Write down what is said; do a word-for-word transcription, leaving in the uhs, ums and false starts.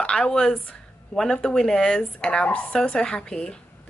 I was one of the winners and I'm so so happy.